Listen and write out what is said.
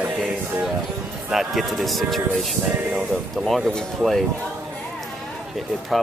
Game to not get to this situation. You know, the longer we played, it probably.